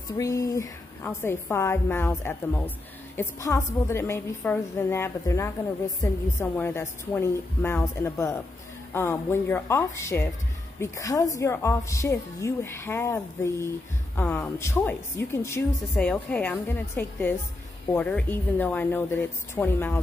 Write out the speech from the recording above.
3, I'll say 5 miles at the most. It's possible that it may be further than that, but they're not going to risk sending you somewhere that's 20 miles and above. When you're off shift, because you're off shift, you have the choice. You can choose to say, okay, I'm going to take this order, even though I know that it's 20 miles.